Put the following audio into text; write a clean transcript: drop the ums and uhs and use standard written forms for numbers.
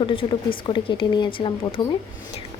ছোটো ছোটো পিস করে কেটে নিয়েছিলাম প্রথমে।